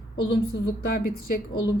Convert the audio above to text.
Olumsuzluklar bitecek, olumsuz.